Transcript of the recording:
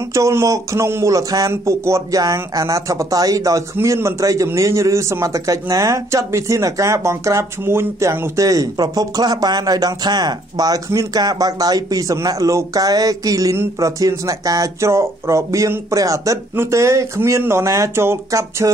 ចូលមកក្នុងមូលដ្ឋានពួកគាត់យ៉ាងអនាធិបតេយ្យដោយគ្មានមន្ត្រីជំនាញឬសមត្ថកិច្ចណាចាត់វិធានការបង្ក្រាបឈ្មួញទាំងនោះទេ។ ប្រភពខ្លះបានឲ្យដឹងថាបើគ្មានការបើកដៃពីសំណាក់លោកកែគីលីនប្រធានស្នាក់ការច្រករបៀងព្រះអាទិត្យនោះទេគ្មាននរណាចូលកាប់ឈើ។